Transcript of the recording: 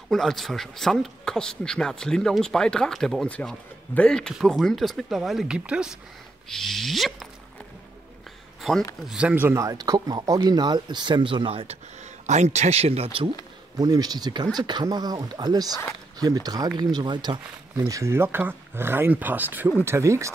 Und als Versandkostenschmerzlinderungsbeitrag, der bei uns ja weltberühmt ist mittlerweile, gibt es von Samsonite. Guck mal, Original Samsonite. Ein Täschchen dazu, wo nämlich diese ganze Kamera und alles hier mit Trageriemen und so weiter nämlich locker reinpasst für unterwegs.